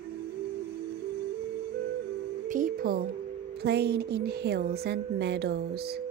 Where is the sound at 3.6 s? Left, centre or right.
Right.